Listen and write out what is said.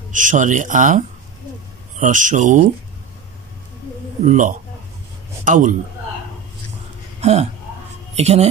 স্বরে আ রস্য উ ল, আউল। হ্যাঁ, এখানে।